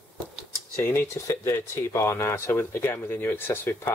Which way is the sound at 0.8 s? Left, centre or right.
Left.